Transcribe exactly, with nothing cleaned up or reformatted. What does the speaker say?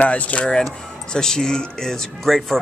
Her, and so she is great for.